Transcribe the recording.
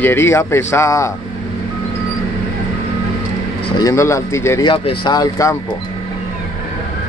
Artillería pesada. Está yendo la artillería pesada al campo.